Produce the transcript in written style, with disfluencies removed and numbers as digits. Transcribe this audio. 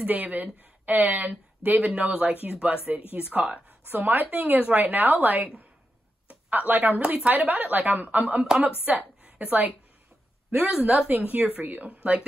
David, and David knows, like, he's busted, he's caught. So my thing is right now, like I'm really tight about it. Like, I'm upset. It's like, there is nothing here for you. Like,